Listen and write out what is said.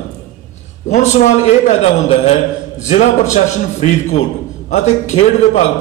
ہن سوال ایہہ پیدا ہوندا ہے، ضلع پرشاسن فرید کوٹ اتے کھیڈ وبھاگ۔